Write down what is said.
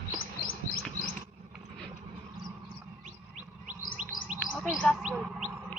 हो काही जास्वंद.